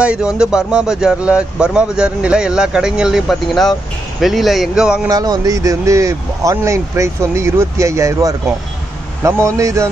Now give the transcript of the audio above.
இது வந்து பர்மா பஜார்னு இல்லை, எல்லா கடைகள்லையும் பார்த்தீங்கன்னா வெளியில் எங்கே வாங்கினாலும் வந்து இது வந்து ஆன்லைன் ப்ரைஸ் வந்து 25,000 ரூபா இருக்கும். நம்ம வந்து இதை.